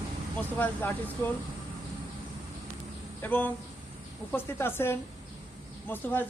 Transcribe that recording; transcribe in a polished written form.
Mostafa art school, এবং উপস্থিত আছেন মোস্তফা।